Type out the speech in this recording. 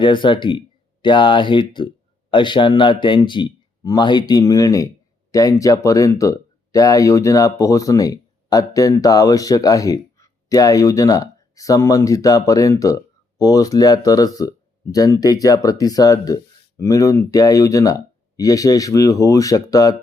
फायद्यासाठी त्या आहेत अशांना त्यांची माहिती मिळणे, त्यांच्यापर्यंत त्या योजना पोहोचणे अत्यंत आवश्यक आहे. त्या योजना संबंधितापर्यंत पोहोचल्या तरच जनतेचा प्रतिसाद मिळून त्या योजना यशस्वी होऊ शकतात.